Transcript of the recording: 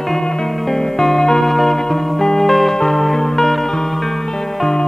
(no speech)